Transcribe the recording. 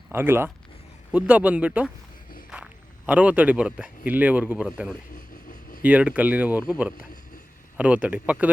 ಅಗಲ. ಉದ್ದ ಬಂದುಬಿಟ್ಟು 60 ಅಡಿ ಬರುತ್ತೆ. ಇಲ್ಲಿಯವರೆಗೂ ಬರುತ್ತೆ ನೋಡಿ, ಈ ಎರಡು ಕಲ್ಲಿನವರೆಗೂ ಬರುತ್ತೆ 60 ಅಡಿ. ಪಕ್ಕದಲ್ಲಿ.